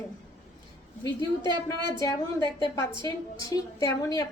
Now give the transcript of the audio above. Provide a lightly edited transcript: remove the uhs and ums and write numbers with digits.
ভিডিওতে আপনারা যেমন দেখতে পাচ্ছেন ঠিক তেমনই।